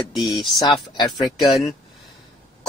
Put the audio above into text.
The South African.